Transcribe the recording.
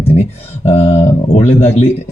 ಒಳ್ಳೇದಾಗಲಿ.